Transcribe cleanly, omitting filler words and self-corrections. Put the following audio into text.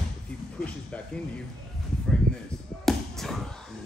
If he pushes back into you, frame this. And then